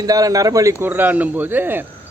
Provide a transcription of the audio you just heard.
இருந்தாலும் நரபலி கூடுறான்னும் போது.